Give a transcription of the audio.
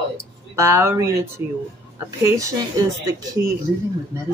But I'll read it to you. A patient is the key.